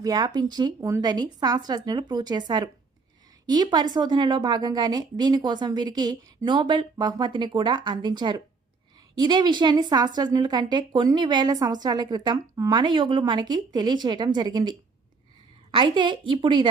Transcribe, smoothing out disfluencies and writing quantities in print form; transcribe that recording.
వ్యాపించి ఉందని శాస్త్రజ్ఞులు ప్రూవ్ చేశారు. ఈ పరిశోధనలో భాగంగానే దీనికోసం వీరికి నోబెల్ బహుమతిని కూడా అందించారు. ఇదే విషయాన్ని శాస్త్రజ్ఞుల కంటే కొన్ని వేల సంవత్సరాల క్రితం మన యోగులు మనకి తెలియచేయటం జరిగింది. అయితే ఇప్పుడు.